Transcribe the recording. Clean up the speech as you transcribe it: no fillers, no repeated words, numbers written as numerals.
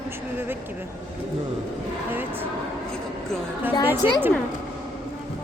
Bir bebek gibi. Evet. Ben benzettim. Gerçek mi?